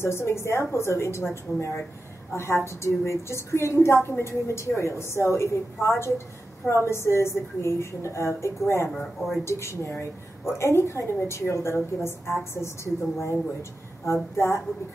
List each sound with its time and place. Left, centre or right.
0.0 s a woman's voice: left
8.9 s speech: centre
9.4 s a woman's voice: left